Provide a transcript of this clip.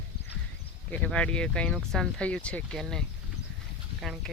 કે વાડીએ કંઈ નુકસાન થયું છે કે નહીં, કારણ કે.